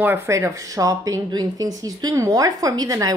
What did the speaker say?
More afraid of shopping, doing things. He's doing more for me than I